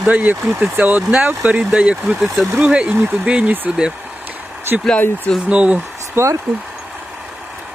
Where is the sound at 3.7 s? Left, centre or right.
Right.